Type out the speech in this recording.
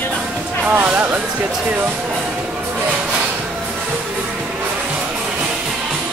Oh, that looks good too.